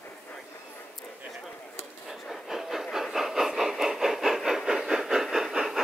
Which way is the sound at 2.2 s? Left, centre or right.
Centre.